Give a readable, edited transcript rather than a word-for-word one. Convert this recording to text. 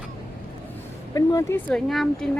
เป็นเมืองที่สวยงามจริงนะ